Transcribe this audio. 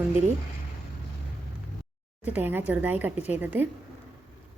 മുന്തിരി, തേങ്ങ ചെറുതായി കട്ട് ചെയ്തത്.